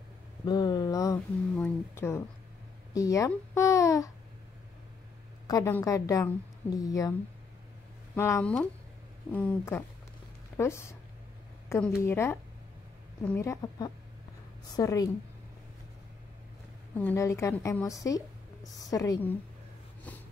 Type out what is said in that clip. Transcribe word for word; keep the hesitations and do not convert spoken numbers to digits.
Belum muncul. Diam? Ah, kadang-kadang diam. Melamun? Enggak. Terus gembira? Gembira apa? Sering. Mengendalikan emosi? Sering.